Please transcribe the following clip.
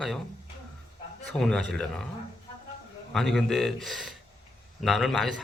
서운해 하실려나? 아니 근데 난을 많이.